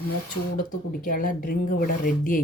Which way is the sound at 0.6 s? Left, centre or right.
Left.